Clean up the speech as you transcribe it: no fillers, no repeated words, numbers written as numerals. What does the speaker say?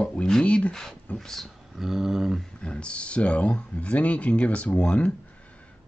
What we need. Oops. And so Vinny can give us 1.